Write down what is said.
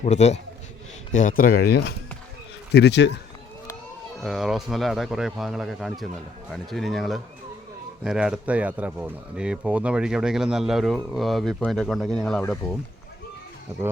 ഇവിടുത്തെ യാത്ര കഴിഞ്ഞു. തിരിച്ച് റോസ്മലയുടെ കുറേ ഭാഗങ്ങളൊക്കെ കാണിച്ചു തന്നല്ലോ, കാണിച്ചു. ഇനി ഞങ്ങൾ നേരെ അടുത്ത യാത്ര പോകുന്നു. ഇനി പോകുന്ന വഴിക്ക് എവിടെയെങ്കിലും നല്ലൊരു വ്യൂ പോയിന്റൊക്കെ ഉണ്ടെങ്കിൽ ഞങ്ങൾ അവിടെ പോകും. അപ്പോൾ.